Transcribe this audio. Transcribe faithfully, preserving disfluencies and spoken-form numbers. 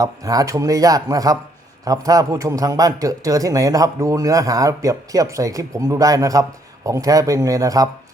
ครับหาชมได้ยากนะครับ ครับถ้าผู้ชมทางบ้านเจอเจอที่ไหนนะครับ ดูเนื้อหาเปรียบเทียบใส่คลิปผมดูได้นะครับ ของแท้เป็นไงนะครับ